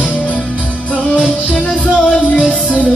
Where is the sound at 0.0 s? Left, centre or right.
Left.